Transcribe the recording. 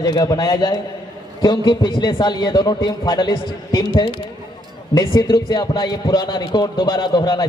जगह बनाया जाए, क्योंकि पिछले साल ये दोनों team finalist team थे। निश्चित रूप से अपना ये पुराना रिकॉर्ड दोबारा दोहराना।